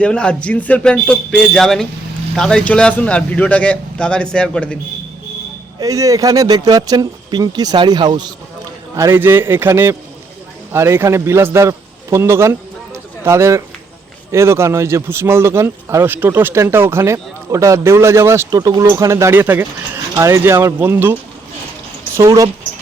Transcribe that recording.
যাবেন। আর জিন্সের প্যান্ট তো পেয়ে যাবেনই। তাড়াতাড়ি চলে আসুন আর ভিডিওটাকে তাড়াতাড়ি শেয়ার করে দিন। এই যে এখানে দেখতে পাচ্ছেন পিঙ্কি শাড়ি হাউস, আর এই যে এখানে, আর এখানে বিলাসদার ফোন দোকান, তাদের এ দোকান, ওই যে ভুসিমাল দোকান, আর টোটো স্ট্যান্ডটা ওখানে, ওটা দেউলা যাওয়া টোটোগুলো ওখানে দাঁড়িয়ে থাকে। আর এই যে আমার বন্ধু সৌরভ।